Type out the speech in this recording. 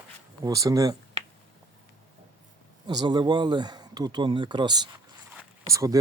Восени заливали, тут он якраз сходи.